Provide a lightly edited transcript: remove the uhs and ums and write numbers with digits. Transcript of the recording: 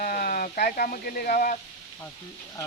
काय कामं केले गावात?